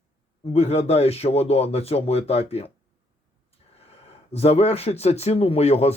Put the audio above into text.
Виглядає, що воно на цьому етапі завершиться. Ціну ми його.